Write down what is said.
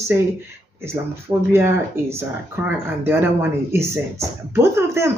Say Islamophobia is a crime and the other one isn't. Both of them.